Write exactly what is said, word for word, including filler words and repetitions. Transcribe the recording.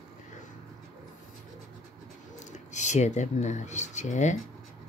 siedemnaście.